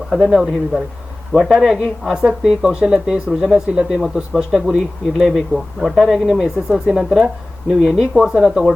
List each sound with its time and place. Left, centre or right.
0.1 s speech: centre
3.8 s speech: centre